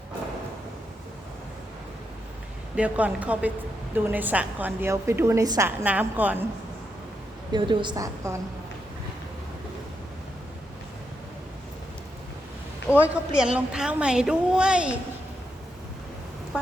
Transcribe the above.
เดี๋ยวก่อนเข้าไปดูในสระก่อนเดี๋ยวไปดูในสระน้ำก่อน เดี๋ยวดูสระก่อน โอ้ยเขาเปลี่ยนรองเท้าใหม่ด้วย